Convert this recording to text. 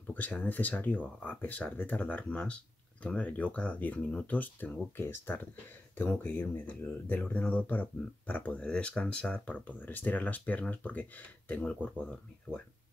Que sea necesario, a pesar de tardar más. Yo cada 10 minutos tengo que irme del ordenador para poder descansar, para poder estirar las piernas, porque tengo el cuerpo dormido. Bueno.